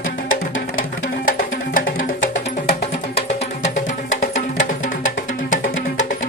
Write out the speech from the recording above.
(no speech)